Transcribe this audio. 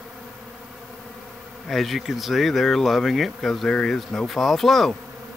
As you can see, they're loving it because there is no fall flow.